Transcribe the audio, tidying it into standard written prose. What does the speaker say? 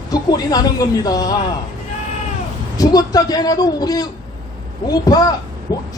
그 꼴이 나는 겁니다. 죽었다 개나도 우리 우파.